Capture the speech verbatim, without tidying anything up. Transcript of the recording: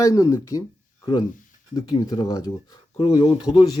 있는 느낌? 그런 느낌이 들어가지고. 그리고 요건 도돌시.